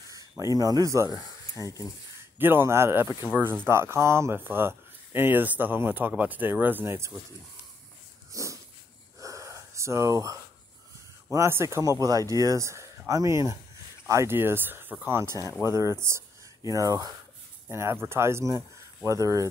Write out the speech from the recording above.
My email newsletter. And you can get on that at epicconversions.com if any of the stuff I'm going to talk about today resonates with you. So when I say come up with ideas, I mean ideas for content, whether it's, you know, an advertisement, whether